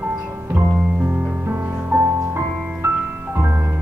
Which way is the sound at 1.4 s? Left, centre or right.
Right.